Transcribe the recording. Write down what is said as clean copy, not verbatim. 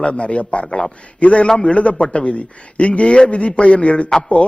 நிறைய பார்க்கலாம். இதையெல்லாம் எழுதப்பட்ட விதி. இங்கேயே விதி பயன். அப்போ